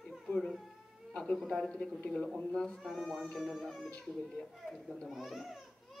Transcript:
എപ്പോഴും അക്കിൾ കൊട്ടാരത്തിലെ കുട്ടികൾ ഒന്നാം സ്ഥാനം വാങ്ങിക്കണമെന്ന് അമ്മച്ചിക്ക് വലിയ നിർബന്ധമായിരുന്നു.